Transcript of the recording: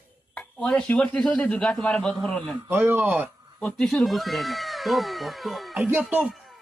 ওরে শিবর ত্রিশূল দিয়ে দুর্গা তোমার বধ করলেন। ওই ওই। ও ত্রিশূল গুছরে। তো আইডিয়া তো।